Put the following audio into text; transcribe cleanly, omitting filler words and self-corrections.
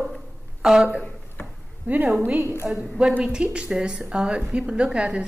You know, when we teach this, people look at us.